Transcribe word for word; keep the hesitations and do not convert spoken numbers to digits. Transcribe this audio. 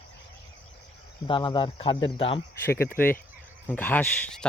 দানাদার খাদ্যের দাম, সেক্ষেত্রে ঘাস।